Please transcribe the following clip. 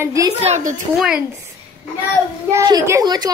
And these are the twins. No, no. Can you guess which one?